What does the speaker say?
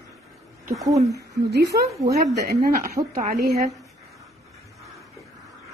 تكون نظيفة، وهبدأ ان أنا أحط عليها.